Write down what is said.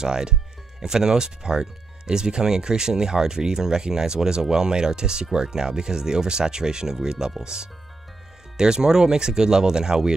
Side, and for the most part, it is becoming increasingly hard to even recognize what is a well-made artistic work now because of the oversaturation of weird levels. There is more to what makes a good level than how weird.